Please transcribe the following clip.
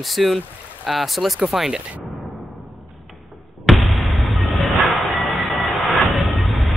Soon, so let's go find it.